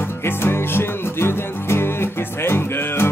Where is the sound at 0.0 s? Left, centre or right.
Left.